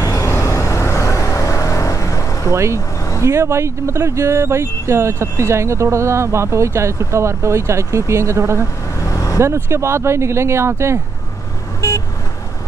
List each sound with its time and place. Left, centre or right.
0.0 s music: left
2.5 s speech: right
9.0 s vehicle: left
9.4 s speech: right